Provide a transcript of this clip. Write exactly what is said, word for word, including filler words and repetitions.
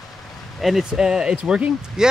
And it's uh, it's working? Yeah.